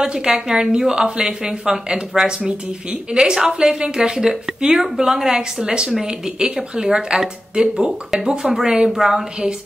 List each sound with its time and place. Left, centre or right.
0.0 s a woman's voice: centre